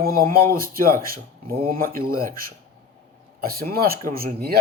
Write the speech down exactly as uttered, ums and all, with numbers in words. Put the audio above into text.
Вона мало тягша, але вона і легша. А сімнашка вже ніяк.